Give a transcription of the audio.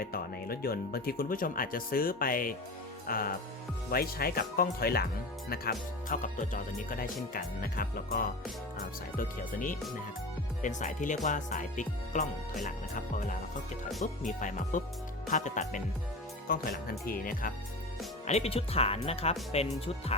ต่อในรถยนต์ บางทีคุณผู้ชมอาจจะซื้อไป ไว้ใช้กับกล้องถอยหลังนะครับ เข้ากับตัวจอตัวนี้ก็ได้เช่นกันนะครับ แล้วก็ สายตัวเขียวตัวนี้นะครับเป็นสายที่เรียกว่าสายติ๊กกล้องถอยหลังนะครับ พอเวลาเราเข้าเกียร์ถอยปุ๊บมีไฟมาปุ๊บภาพจะตัดเป็นกล้องถอยหลังทันทีนะครับ อันนี้เป็นชุดฐานนะครับ เป็นชุดฐาน